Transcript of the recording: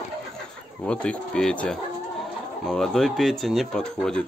Вот их Петя. Молодой Петя не подходит.